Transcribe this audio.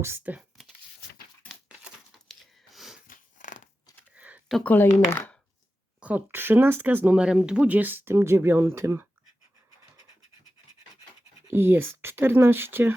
Pusty. To kolejna kod 13 z numerem 29. I jest 14.